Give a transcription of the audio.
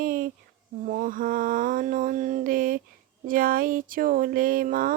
মহানন্দে যাই চলে মা।